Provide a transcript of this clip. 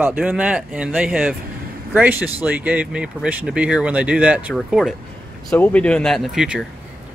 About doing that, and they have graciously gave me permission to be here when they do that to record it. So we'll be doing that in the future.